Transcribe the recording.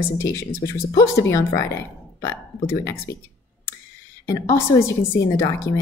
Presentations, which were supposed to be on Friday, but we'll do it next week. And also, as you can see in the document,